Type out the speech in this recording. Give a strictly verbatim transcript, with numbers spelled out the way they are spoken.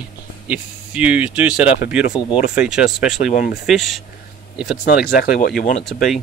If you do set up a beautiful water feature, especially one with fish, if it's not exactly what you want it to be,